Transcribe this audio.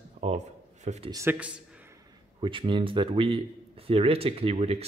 of 56, which means that we theoretically would